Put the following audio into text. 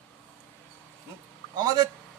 আমাদের।